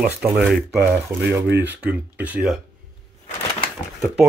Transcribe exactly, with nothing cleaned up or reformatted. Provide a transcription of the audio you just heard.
Tällaista leipää oli jo viisikymppisiä. Sitten.